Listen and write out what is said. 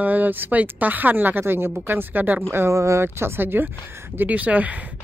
Supaya tahan lah katanya, bukan sekadar cat saja. Jadi saya.